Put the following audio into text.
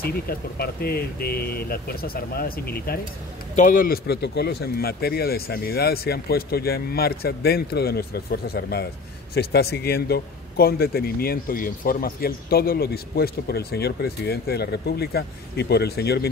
Cívicas por parte de las Fuerzas Armadas y Militares. Todos los protocolos en materia de sanidad se han puesto ya en marcha dentro de nuestras Fuerzas Armadas. Se está siguiendo con detenimiento y en forma fiel todo lo dispuesto por el señor presidente de la República y por el señor ministro.